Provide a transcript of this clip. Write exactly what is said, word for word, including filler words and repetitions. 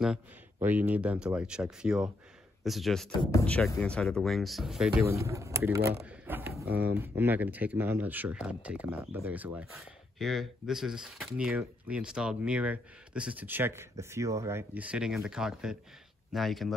Where you need them to like check fuel. This is just to check the inside of the wings. They're doing pretty well. Um, I'm not gonna take them out. I'm not sure how to take them out, but there's a way. Here, this is newly installed mirror. This is to check the fuel, right? You're sitting in the cockpit. Now you can look.